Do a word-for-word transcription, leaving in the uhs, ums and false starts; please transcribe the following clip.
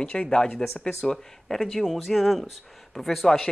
A idade dessa pessoa era de onze anos. Professor, achei